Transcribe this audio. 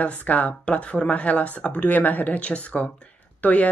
Platforma Hellas a Budujeme hrdé Česko. To je